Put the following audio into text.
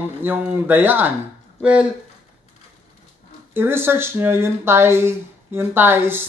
Yung dayaan. Well, i-research nyo yung Thais.